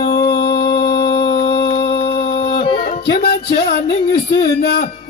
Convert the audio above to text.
Kemençenin üstüne.